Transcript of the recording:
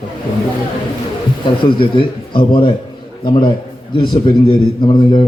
സരസ്വതി ചേച്ചി, അതുപോലെ നമ്മുടെ ജിൽസ് പെരിഞ്ചേരി, നമ്മുടെ നിയോജക.